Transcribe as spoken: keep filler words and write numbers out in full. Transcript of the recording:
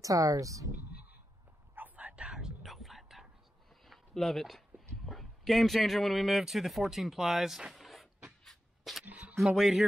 Tires. No flat tires. No flat tires. Love it. Game changer when we move to the fourteen plies. I'm gonna wait here.